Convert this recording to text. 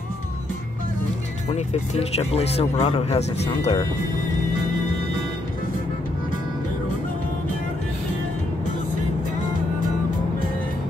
2015 Chevrolet Silverado has a sunglare.